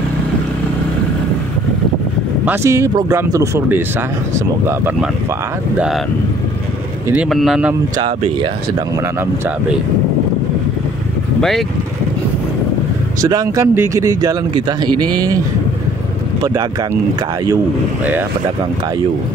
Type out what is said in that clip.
Masih program Telusur Desa, semoga bermanfaat. Dan ini menanam cabai ya, sedang menanam cabai. Baik, sedangkan di kiri jalan kita ini pedagang kayu ya, pedagang kayu.